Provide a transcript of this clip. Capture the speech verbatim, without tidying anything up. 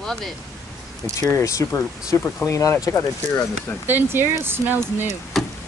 Love it. Interior is super, super clean on it. Check out the interior on this thing. The interior smells new.